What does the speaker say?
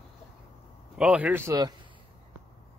Well, here's the